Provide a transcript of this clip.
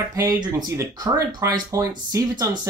Page, you can see the current price point, see if it's on sale.